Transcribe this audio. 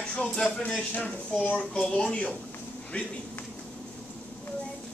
Actual definition for colonial. Read me.